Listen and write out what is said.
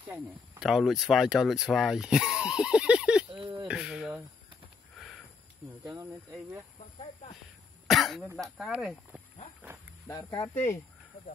ចោលលួចស្វាយចោលលួចស្វាយ អើយអញ្ចឹងមានស្អីវាមានដាក់កាតទេដាក់កាតទេ។